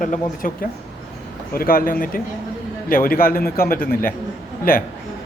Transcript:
എല്ലാം പൊന്തിച്ച് നോക്കിയാൽ ഒരു കാലിൽ നിന്നിട്ട് ഇല്ലേ? ഒരു കാലിൽ നിൽക്കാൻ പറ്റുന്നില്ലേ? ഇല്ലേ?